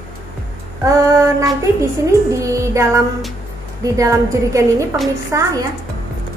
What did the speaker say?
Nanti di sini di dalam jerigen ini pemirsa ya.